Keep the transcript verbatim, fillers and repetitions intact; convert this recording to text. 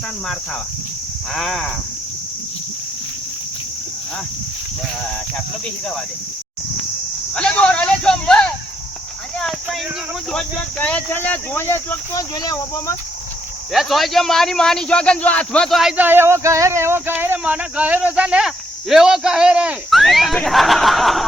માર ખાવા. હા હા, બસ આટલો બેસી જવા દે. અલે દોર, અલે ચોંબે. અરે અલ્પા એમની હું જોત જોત કહે છે લે, જો લે ચોક તો જો લે ઓબોમાં. એ તોય જે મારી માની ચોગન જો હાથમાં તો આઈ જાય, એવો કહે રે, એવો કહે રે, મને કહે રે છે ને, એવો કહે રે.